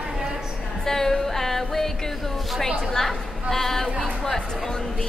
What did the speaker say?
So we're Google Creative Lab. We've worked on the